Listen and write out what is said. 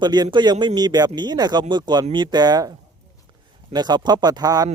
เรียนก็ยังไม่มีแบบนี้นะครับ เมื่อก่อนมีแต่ นะครับพระประธาน